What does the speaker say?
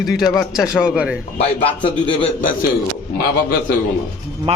দুইটা বাচ্চা সহকারে। ভাই, বাচ্চা দুটো বেচে হইব, মা বাপ বেচে হইব না। মা।